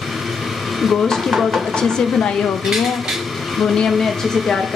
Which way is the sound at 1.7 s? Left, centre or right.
Centre.